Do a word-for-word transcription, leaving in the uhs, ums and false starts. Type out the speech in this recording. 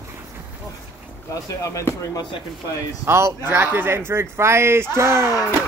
That's it, I'm entering my second phase. Oh, Jack is entering phase two.